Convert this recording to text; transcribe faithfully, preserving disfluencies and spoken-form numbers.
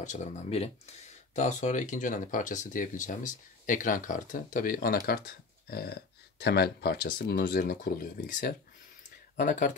Parçalarından biri. Daha sonra ikinci önemli parçası diyebileceğimiz ekran kartı. Tabii anakart e, temel parçası. Bunun üzerine kuruluyor bilgisayar. Anakart.